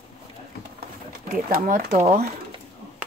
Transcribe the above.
Kita mo to.